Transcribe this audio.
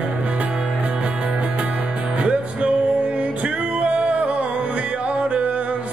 That's known to all the artists.